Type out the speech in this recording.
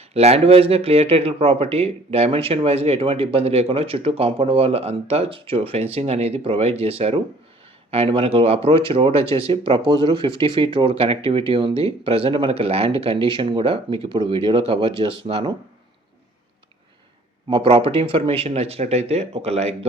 Land వైజ్గా clear title property, dimension వైజ్గా ఎటువంటి ఇబ్బంది లేకుండా చుట్టూ కాంపౌండ్ వాల్ అంతా ఫెన్సింగ్ అనేది ప్రొవైడ్ చేశారు. అండ్ మనకు అప్రోచ్ రోడ్ వచ్చేసి proposed 50 feet road connectivity ఉంది. ప్రజెంట్ మనకు ల్యాండ్ కండిషన్ కూడా మీకు ఇప్పుడు వీడియోలో కవర్ చేస్తున్నాను. మా ప్రాపర్టీ ఇన్ఫర్మేషన్ నచ్చినట్టయితే ఒక లైక్.